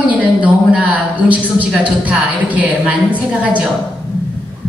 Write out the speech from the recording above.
할머니는 너무나 음식 솜씨가 좋다 이렇게만 생각하죠.